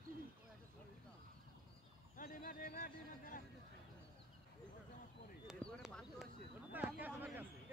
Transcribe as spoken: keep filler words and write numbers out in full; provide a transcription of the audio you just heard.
এরপরে পাঁচ।